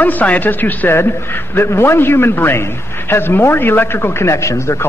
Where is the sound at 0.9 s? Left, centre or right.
Left.